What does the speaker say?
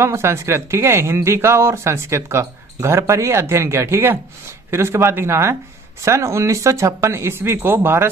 संस्कृत, ठीक है, हिंदी का और संस्कृत का घर पर ही अध्ययन किया, ठीक है। फिर उसके बाद लिखना है सन 1956 ईस्वी को भारत।